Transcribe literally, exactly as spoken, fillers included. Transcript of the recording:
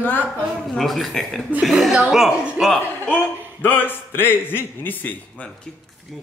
Bom, ó, um, dois, três e iniciei. Mano, que.